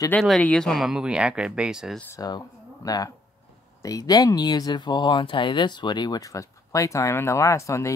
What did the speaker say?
They later used one of my moving accurate bases, so, yeah. They then used it for a whole entire this Woody, which was Playtime, and the last one they